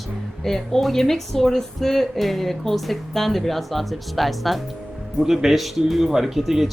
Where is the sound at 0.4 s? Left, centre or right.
Centre.